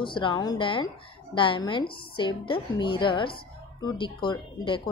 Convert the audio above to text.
Round and diamond shaped mirrors to decorate.